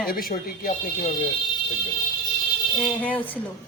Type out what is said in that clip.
এ বিষয়টি কি আপনি কিভাবে দেখবেন? হ্যাঁ ছিল।